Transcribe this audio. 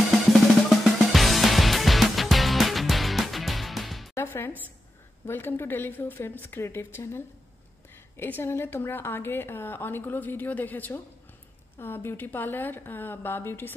Hello friends, welcome to Daily View Films creative channel. এই চ্যানেলে তোমরা আগে অনেকগুলো ভিডিও দেখেছো, বিউটি পার্লার বা বিউটি।